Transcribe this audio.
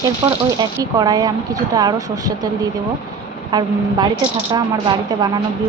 এরপর ওই একই কড়াইয়ে আমি কিছুটা আরও সর্ষের তেল দিয়ে দেবো। আর বাড়িতে থাকা আমার বাড়িতে বানানো।